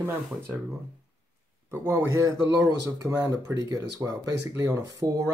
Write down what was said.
Command points, everyone. But while we're here, the Laurels of Command are pretty good as well. Basically on a 4